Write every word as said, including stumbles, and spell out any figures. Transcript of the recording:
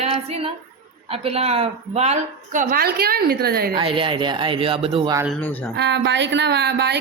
છે ને આ પેલા વાલ ક- વાલ કહેવાય ને મિત્ર જાય. આ રહ્યા, આ રહ્યા, આ રહ્યો, આ બધું વાલનું છે. આ બાઈકના બાઈક.